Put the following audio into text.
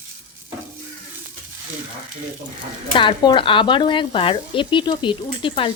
তারপর আবারও একবার এপিট ওপিট উল্টে পাল্টে।